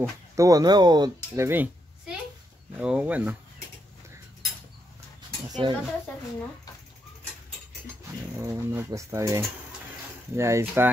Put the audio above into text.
Tubo nuevo, le vi. Sí. Oh, bueno. O sea, el otro se arruinó. No, pues está bien. Ya ahí está.